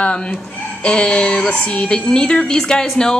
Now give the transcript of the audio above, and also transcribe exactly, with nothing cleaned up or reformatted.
Um, uh, let's see, they, neither of these guys know.